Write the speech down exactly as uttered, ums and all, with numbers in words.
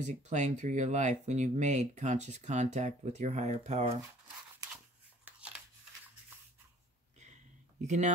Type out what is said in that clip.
Music playing through your life when you've made conscious contact with your higher power. You can now